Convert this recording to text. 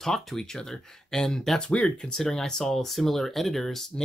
talk to each other. And that's weird considering I saw similar editors'